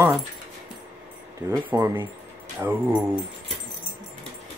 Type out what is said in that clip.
On. Do it for me. Oh.